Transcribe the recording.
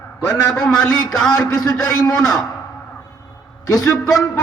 কয় না গো মালিক, আর কিছু চাইবো না। কিছুক্ষণ।